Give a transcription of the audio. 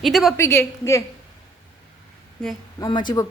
इथे पप्पी घे, घे, घे मम्माची पप्पी.